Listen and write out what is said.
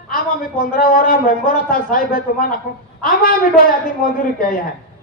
आमा मी 15 वरा मेंबर था साहेब है तुम्हाला आमा मी डोळ्याती मंजुरी काही आहे.